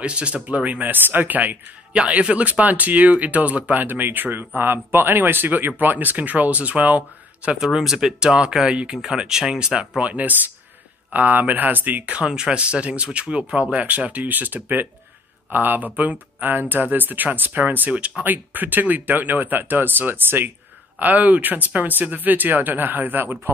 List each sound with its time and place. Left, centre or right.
0.0 s speech: centre
2.0 s speech: centre
7.5 s speech: centre; by 12.2 s right
12.2 s speech: centre; by 23.5 s right